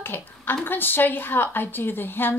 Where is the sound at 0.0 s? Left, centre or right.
Left.